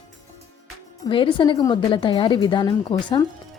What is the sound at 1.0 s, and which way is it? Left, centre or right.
A woman's voice, centre.